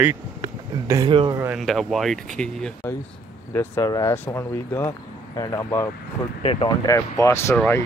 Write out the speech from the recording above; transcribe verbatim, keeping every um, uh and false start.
Right there and the white key. Guys, this is the last one we got, and I'm about to put it on that bus right.